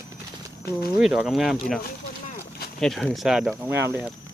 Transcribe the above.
อุ้ยดอกงามๆพี่น้อง เห็ดเผิ้งสาดดอกงามๆเลยครับ